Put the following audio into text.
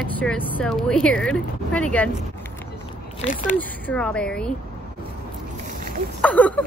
Texture is so weird. Pretty good. This one's strawberry.